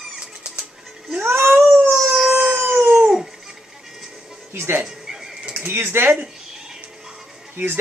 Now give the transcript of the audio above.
No! He's dead. He is dead. He is